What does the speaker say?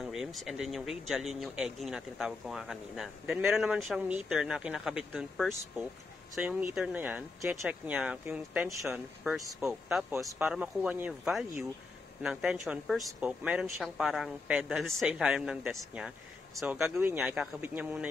Rims, and then yung radial, yun yung egging na tinatawag ko nga kanina. Then meron naman siyang meter na kinakabit dun per spoke. So yung meter na yan, check niya yung tension per spoke. Tapos para makuha niya yung value ng tension per spoke, meron siyang parang pedal sa ilalim ng desk niya. So gagawin niya, ikakabit niya muna.